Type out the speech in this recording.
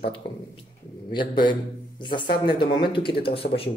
Przypadku jakby zasadne do momentu, kiedy ta osoba się